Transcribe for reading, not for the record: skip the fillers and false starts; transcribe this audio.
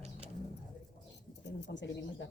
Pang sa.